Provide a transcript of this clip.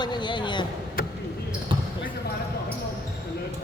อย่างเงี้ยเฮีย ไม่สบายแล้วบอกพัดลม